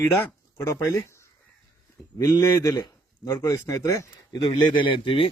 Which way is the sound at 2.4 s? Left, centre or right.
Left.